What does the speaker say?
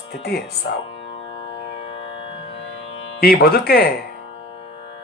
ಸ್ಥಿತಿಯೇ ಸಾವು. ಈ ಬದುಕೇ.